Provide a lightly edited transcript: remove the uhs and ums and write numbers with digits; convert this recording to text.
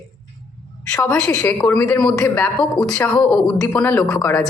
সভা শেষে কর্মীদের মধ্যে ব্যাপক উৎসাহ ও উদ্দীপনা লক্ষ্য করা যায়।